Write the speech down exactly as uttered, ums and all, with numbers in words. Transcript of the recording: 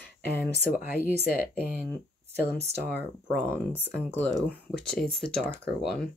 Um, so I use it in Filmstar Bronze and Glow, which is the darker one.